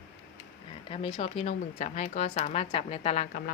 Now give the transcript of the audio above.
ถ้าไม่ชอบที่น้องบึงจับให้ก็สามารถจับในตารางกำลัง